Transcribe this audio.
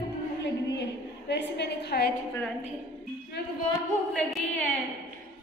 भूख लग रही है, वैसे मैंने खाए थे परांठे, मेरे को बहुत भूख लगी है।